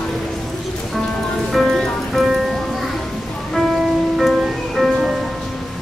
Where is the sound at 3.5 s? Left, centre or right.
Centre.